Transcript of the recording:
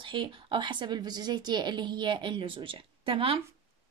أو حسب ال viscosity اللي هي اللزوجة، تمام.